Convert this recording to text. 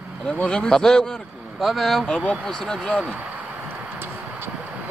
Ale może być Paweł? sreberko. Paweł! Albo posrebrzany.